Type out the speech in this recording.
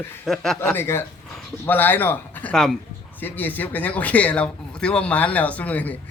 ตอนนี้ก็บ่หลายเนาะ ครับ 10 20ก็ยังโอเคเราถือว่าหมานแล้วซุมื้อนี้